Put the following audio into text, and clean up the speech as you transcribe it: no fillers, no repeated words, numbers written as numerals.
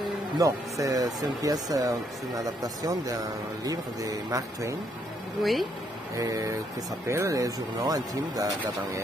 Non, c'est une pièce, c'est une adaptation d'un livre de Mark Twain. Oui. Qui s'appelle Les journaux intimes d'Adam et